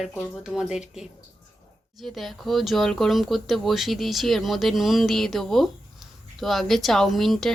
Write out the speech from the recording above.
করব তোমাদেরকে। যে দেখো জল গরম করতে বসিয়ে দিয়েছি, এর মধ্যে নুন দিয়ে দেবো। তো আগে চাউমিনটা